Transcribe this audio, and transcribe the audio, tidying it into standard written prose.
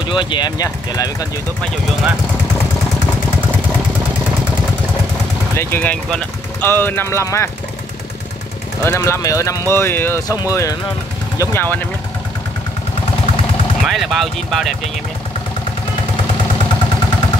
Chú anh chị em nhé, trở lại với kênh YouTube Máy Dầu Dương á. Lên cho anh con E55 ha. E55 thì E50, E60 nó giống nhau anh em nhé. Máy là bao zin bao đẹp cho anh em nhé.